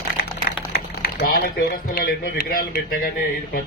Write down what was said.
చాలా చౌరస్తలలో ఎన్నో విగ్రహాలు పెట్టినా కానీ ఇది.